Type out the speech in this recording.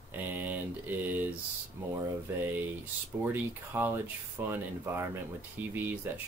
and is more of a sporty college fun environment with TVs that